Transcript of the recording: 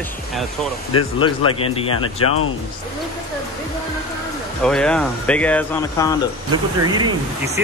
And a turtle. This looks like Indiana Jones. It looks like a big anaconda. Oh yeah, big ass anaconda. Look what they're eating. You see